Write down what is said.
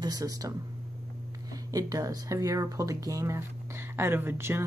The system. It does. Have you ever pulled a game out of a